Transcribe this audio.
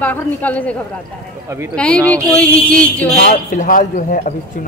बाहर निकालने से घबराता है। तो अभी तो कहीं भी कोई भी चीज जो है फिलहाल जो है अभी चुनाव।